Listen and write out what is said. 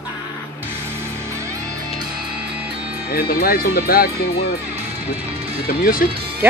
And the lights on the back, they work with the music?